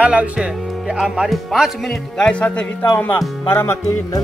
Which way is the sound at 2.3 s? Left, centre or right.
Left.